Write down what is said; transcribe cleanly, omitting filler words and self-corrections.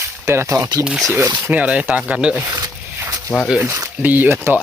ແຕ່ລະທ້ອງຖິ່ນຊິເອີ້ນແນວໃດຕ່າງກັນເລີຍ ວ່າເອີ້ນດີເອີ້ນຕ້ອ